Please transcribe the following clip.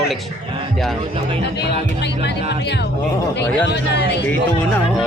Rolex. Yan. Nood lang kayo ng palagi ng vlog natin. Oh, ayan. Dito na, oh.